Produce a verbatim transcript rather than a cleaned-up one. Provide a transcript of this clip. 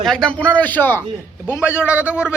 একদম পনেরোশো। জি। বোম্বাই জোড়াটা কত পড়বে?